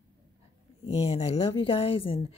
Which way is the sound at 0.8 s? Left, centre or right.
Left.